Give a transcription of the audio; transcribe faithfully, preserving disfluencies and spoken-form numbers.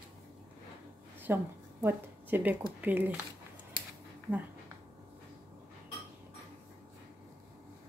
Все, вот тебе купили. На.